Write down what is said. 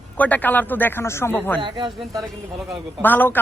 কয়টা কালার তো দেখানো সম্ভব হয় না। আগে আসবেন তারা কিন্তু ভালো কালার। ভালো।